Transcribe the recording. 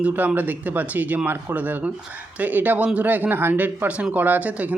বিন্দুটা আমরা দেখতে পাচ্ছি, এই যে মার্ক করে দেখুন। তো এটা বন্ধুরা এখানে 100% করা আছে। তো এখানে।